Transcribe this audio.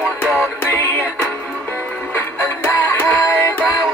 Was born to be alive. I